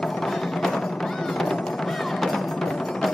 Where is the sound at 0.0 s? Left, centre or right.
Centre.